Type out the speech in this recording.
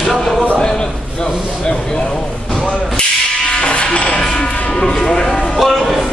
Ruke gore.